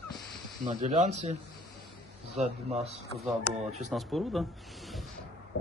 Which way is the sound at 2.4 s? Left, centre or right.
Right.